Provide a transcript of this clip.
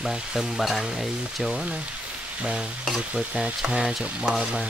បាទខ្ទឹមបារាំងអីចូលណាបាទយើងធ្វើការឆាច្របល់បាទ។